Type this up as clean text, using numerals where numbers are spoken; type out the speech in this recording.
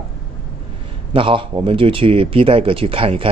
那好，我们就去 B deck 去看一看。